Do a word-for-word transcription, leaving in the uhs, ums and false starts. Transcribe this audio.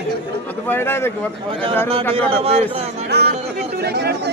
അത് വൈഡായി നിൽക്കും, എല്ലാവരും കണ്ടോട്ടെ, പ്ലീസ്.